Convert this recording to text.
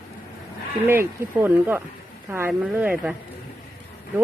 ขี้เมฆขี้ฝนก็ถ่ายมันเรื่อยไป